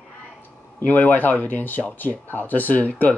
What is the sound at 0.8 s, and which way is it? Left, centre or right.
Speech, left.